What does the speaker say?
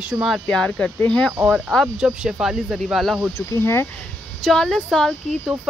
बेशुमार प्यार करते हैं। और अब जब शेफाली जरीवाला हो चुकी हैं 40 साल की, तो।